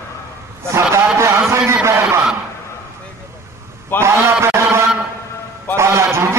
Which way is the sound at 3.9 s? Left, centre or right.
Right.